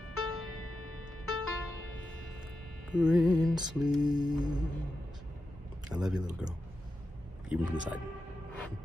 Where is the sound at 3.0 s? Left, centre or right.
Centre.